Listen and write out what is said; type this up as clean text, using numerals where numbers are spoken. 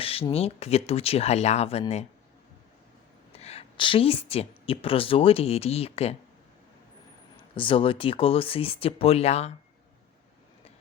Рясні квітучі галявини, чисті і прозорі ріки, золоті колосисті поля.